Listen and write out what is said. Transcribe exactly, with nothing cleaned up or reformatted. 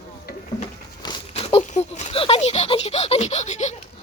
어, 어, 아니, 아니, 아니.